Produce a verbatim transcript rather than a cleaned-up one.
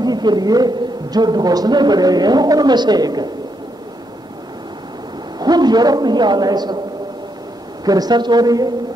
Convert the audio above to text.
के लिए जो घोंसले गड़े हुए हैं उनमें से एक है। खुद यूरोप में ही हाल है इस वक्त कि रिसर्च हो रही है।